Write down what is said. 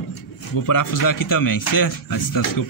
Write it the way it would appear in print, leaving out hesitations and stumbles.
Vou parafusar aqui também, certo? A distância que eu